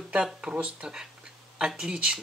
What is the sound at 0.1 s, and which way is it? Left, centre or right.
Speech, centre.